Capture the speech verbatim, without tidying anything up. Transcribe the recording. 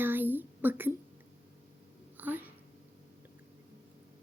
İyi. Bakın. Ay.